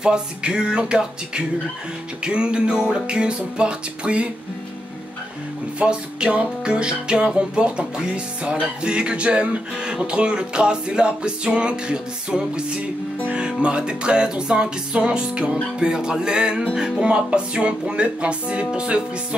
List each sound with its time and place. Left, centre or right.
0.0 s music: right
5.8 s music: right